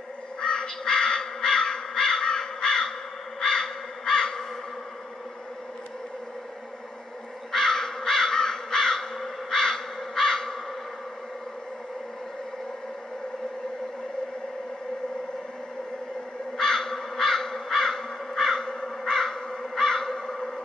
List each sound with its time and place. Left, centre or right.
0.4 s crow: left
7.5 s crow: centre
16.5 s crow: centre